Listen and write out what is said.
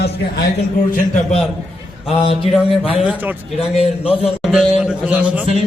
আজকে আয়োজন করেছেন তারপর চিরাঙের ভাইরা, চিরাঙের নজন সেলিম।